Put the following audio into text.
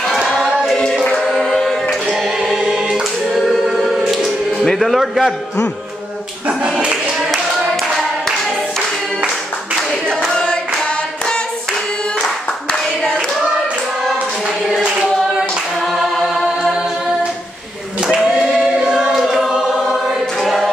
May the Lord God. May the Lord God bless you. May the Lord God bless you. May the Lord God, may the Lord God. May the Lord.